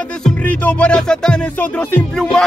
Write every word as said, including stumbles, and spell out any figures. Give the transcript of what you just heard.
Es un rito para Satán, es otro simple humano.